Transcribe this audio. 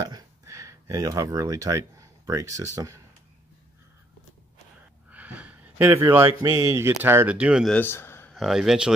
And you'll have a really tight brake system. And if you're like me and you get tired of doing this, eventually